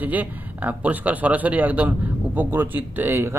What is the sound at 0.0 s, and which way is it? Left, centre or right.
Speech, right.